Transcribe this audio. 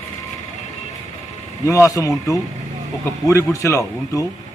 నివాసం ఉంటూ ఒక పూరి గుడిసెలో ఉంటూ.